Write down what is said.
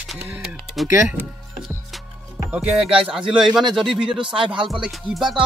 Okay guys, আজিলৈ ইমানে। যদি ভিডিঅ'টো চাই ভাল পালে কিবা এটা।